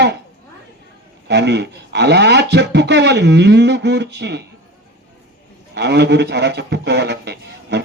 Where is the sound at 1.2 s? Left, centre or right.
Right.